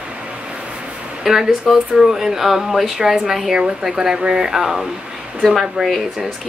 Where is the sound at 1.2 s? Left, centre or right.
Centre.